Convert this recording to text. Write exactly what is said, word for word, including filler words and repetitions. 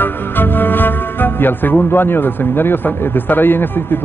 Y al segundo año del seminario, de estar ahí en esta institución,